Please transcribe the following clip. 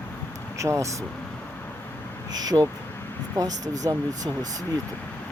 часу, щоб впасти в землю цього світу.